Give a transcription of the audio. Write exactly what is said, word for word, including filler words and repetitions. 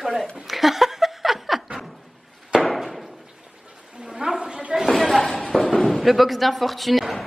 Le box d'infortune.